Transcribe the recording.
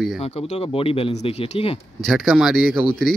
हाँ, कबूतर का बॉडी बैलेंस देखिए, ठीक है। झटका मारी है कबूतरी।